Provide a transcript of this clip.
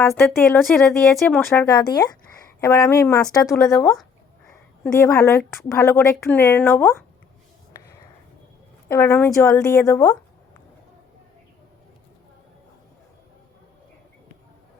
মাছতে তেলও ছেড়ে দিয়েছে মশলার গা দিয়ে। এবার আমি মাছটা তুলে দেবো, দিয়ে ভালো করে একটু নেড়ে নেবো। এবার আমি জল দিয়ে দেবো।